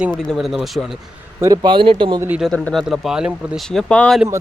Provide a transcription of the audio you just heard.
കൂടി വരുന്ന പശുവാണ്. ഒരു 18 മുതൽ 22-നകത്തുള്ള പാലും പ്രതീക്ഷിക്കുക. പാലും.